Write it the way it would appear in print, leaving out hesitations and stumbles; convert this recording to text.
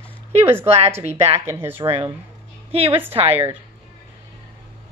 He was glad to be back in his room. He was tired.